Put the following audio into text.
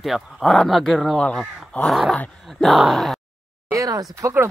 और मैं गिरने वाला हूँ। ये रहा, पकड़ो।